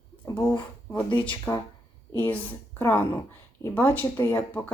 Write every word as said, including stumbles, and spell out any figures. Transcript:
був водичка із крану. І бачите, як